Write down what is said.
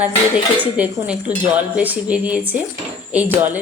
দিয়ে রেখেছি, দেখুন একটু জল বেশি বেরিয়েছে। এই জলের।